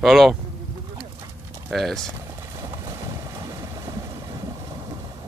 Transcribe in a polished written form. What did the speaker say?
לא, לא. Sì.